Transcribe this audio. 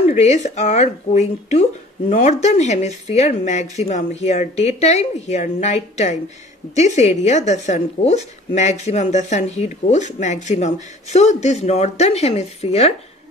Rays are going to northern hemisphere maximum. Here daytime, here night time. This area the sun goes maximum, the sun heat goes maximum. So this northern hemisphere